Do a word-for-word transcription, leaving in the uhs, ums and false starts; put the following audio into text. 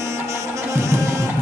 (no speech)